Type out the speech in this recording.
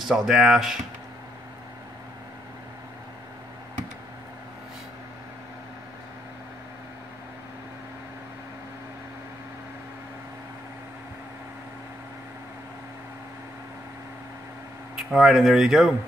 Install Dash. All right, and there you go.